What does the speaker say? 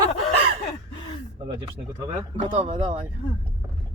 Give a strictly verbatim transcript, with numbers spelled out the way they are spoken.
Dobra, dziewczyny, gotowe? Gotowe, dawaj.